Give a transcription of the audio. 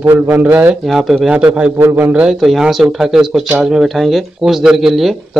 Volt बन रहा है, यहाँ पे 5 वोल्ट बन रहा है। तो यहाँ से उठा के इसको चार्ज में बैठाएंगे कुछ देर के लिए।